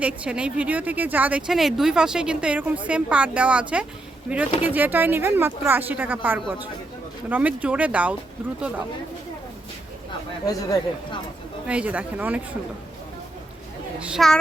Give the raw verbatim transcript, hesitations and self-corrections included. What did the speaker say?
দেখছেন এই ভিডিও থেকে যা দেখছেন, এই দুই পাশে কিন্তু এরকম সেম পার দেওয়া আছে। ভিডিও থেকে যেটাই নেবেন মাত্র আশি টাকা পার গজ। রমিত, জোরে দাও, দ্রুত দাও। এই যে দেখেন। এই যে দেখেন, অনেক সুন্দর। সারা।